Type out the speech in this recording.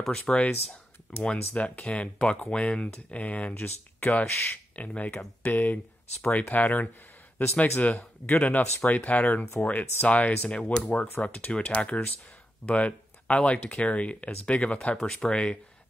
Pepper sprays, ones that can buck wind and just gush and make a big spray pattern. This makes a good enough spray pattern for its size, and it would work for up to 2 attackers, but I like to carry as big of a pepper spray